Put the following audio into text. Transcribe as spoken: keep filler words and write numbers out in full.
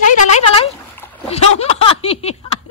Lấy ra lấy ra lấy. Đúng rồi.